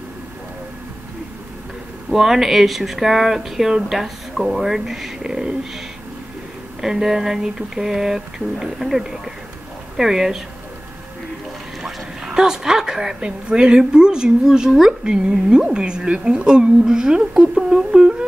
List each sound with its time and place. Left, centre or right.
2.0 s a woman's voice: centre
6.8 s a woman's voice: centre
11.8 s a woman's voice: centre